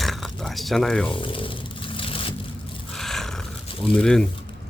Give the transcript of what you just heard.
또 아시잖아요. 오늘은.